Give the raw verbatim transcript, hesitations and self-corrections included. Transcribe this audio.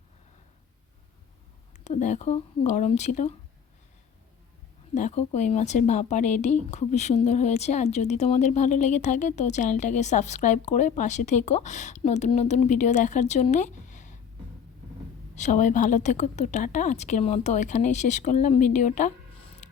তো দেখো গরম ছিল। দেখো কই মাছের ভাপা রেডি, খুবই সুন্দর হয়েছে। আর যদি তোমাদের ভালো লেগে থাকে তো চ্যানেলটাকে সাবস্ক্রাইব করে পাশে থেকো নতুন নতুন ভিডিও দেখার জন্যে। সবাই ভালো থেকো। তো টাটা, আজকের মতো এখানেই শেষ করলাম ভিডিওটা।